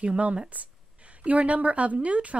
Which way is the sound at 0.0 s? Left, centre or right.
Right.